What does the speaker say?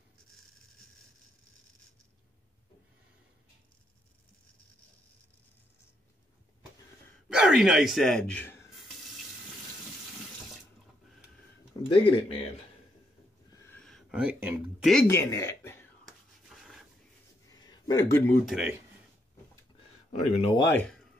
Very nice edge. I'm digging it, man. I am digging it. I'm in a good mood today. I don't even know why.